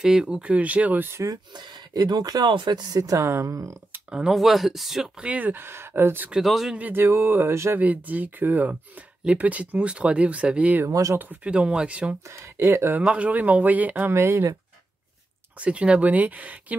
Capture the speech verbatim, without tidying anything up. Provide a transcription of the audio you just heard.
Fait ou que j'ai reçu. Et donc là, en fait, c'est un, un envoi surprise, euh, parce que dans une vidéo, euh, j'avais dit que euh, les petites mousses trois D, vous savez, euh, moi j'en trouve plus dans mon Action. Et euh, Marjorie m'a envoyé un mail, c'est une abonnée qui